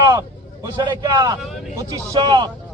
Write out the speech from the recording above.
2500 টাকা, 2500।